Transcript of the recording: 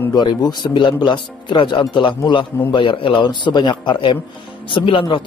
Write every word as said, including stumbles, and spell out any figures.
dua ribu sembilan belas, kerajaan telah mula membayar allowance sebanyak R M sembilan ratus.